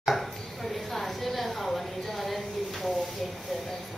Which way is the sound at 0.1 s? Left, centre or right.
Centre.